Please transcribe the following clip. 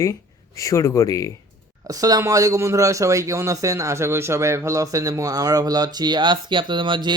শুরু করি। আসসালামু আলাইকুম বন্ধুরা, সবাই কেমন আছেন? আশা করি সবাই ভালো আছেন এবং আমরা ভালো আছি। আজকে আপনাদের মাঝে